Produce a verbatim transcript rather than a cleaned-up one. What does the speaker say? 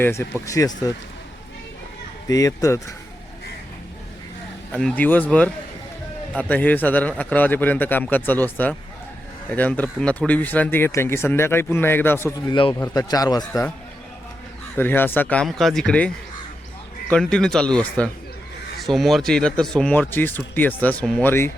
असे पक्षी असतात, ते येतात आणि दिवसभर आता हे साधारण अकरा वाजेपर्यंत कामकाज चालू असतं. त्याच्यानंतर पुन्हा थोडी विश्रांती घेतली की संध्याकाळी पुन्हा एकदा असंच लिलाव भरतात चार वाजता. तर हे असा कामकाज इकडे कंटिन्यू चालू असतं. सोमवारची इला तर सोमवारची सुट्टी असतात सोमवारी.